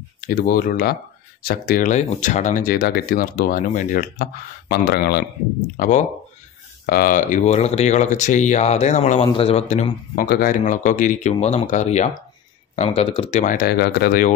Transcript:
ഇതുപോലുള്ള ശക്തികളെ ഉച്ചാടനം ചെയ്ത് അകറ്റി നിർത്തുവാനും വേണ്ടിയുള്ള മന്ത്രങ്ങളാണ്. അപ്പോൾ ഇതുപോലുള്ള ക്രിയകളൊക്കെ ചെയ്യാതെ നമ്മൾ മന്ത്രജപത്തിനും ഒക്കെ കാര്യങ്ങളൊക്കെ ഇരിക്കുമ്പോൾ നമുക്കറിയാം, നമുക്കത് കൃത്യമായിട്ട് ഏകാഗ്രതയോട്.